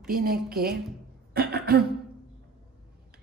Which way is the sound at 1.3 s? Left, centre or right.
Right.